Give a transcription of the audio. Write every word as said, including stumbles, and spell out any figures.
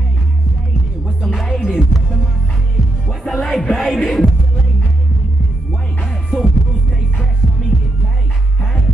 Shaded with some ladies, reppin' my city. West L A, baby. West L A made me this way. Two rules stay fresh, homie, get paid. Hey.